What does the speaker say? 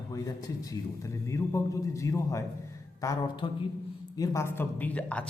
হয়ে যাচ্ছে 0। তাহলে নিরূপক যদি 0 হয় তার অর্থ কি, এর বাস্তব বীজ আছে।